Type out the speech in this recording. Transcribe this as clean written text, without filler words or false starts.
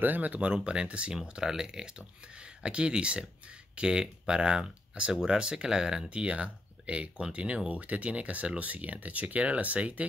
Pero déjeme tomar un paréntesis y mostrarle esto. Aquí dice que para asegurarse que la garantía continúe, usted tiene que hacer lo siguiente: chequear el aceite.